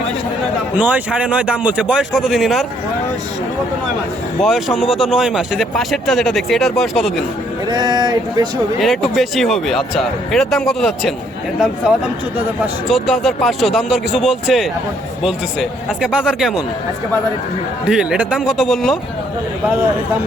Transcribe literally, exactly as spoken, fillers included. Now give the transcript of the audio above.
নয় সাড়ে নয় দাম বলছে। বয়স কতদিন এনার? বয়স সম্ভবত নয় মাস। এই যে পাশেরটা যেটা দেখছি, এটার বয়স কতদিন? এটা একটু বেশি হবে। এটা একটু বেশি হবে। আচ্ছা, এটার দাম কত যাচ্ছেন? এর দাম চাওয়া দাম চোদ্দ হাজার পাঁচশো। চোদ্দ হাজার পাঁচশো। দাম দর কিছু বলছে? বলতেছে। আজকে বাজার কেমন? আজকে বাজার একটু ঢিল। ঢিল। এটার দাম কত বললো? বাজারের দাম।